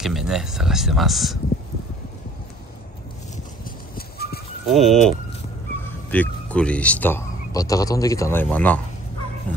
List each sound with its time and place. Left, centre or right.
0.0 s speech: centre
3.6 s a sound: left
4.6 s speech: centre